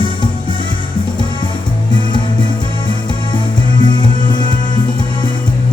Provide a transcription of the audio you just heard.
(no speech)